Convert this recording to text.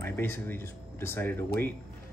I basically just decided to wait.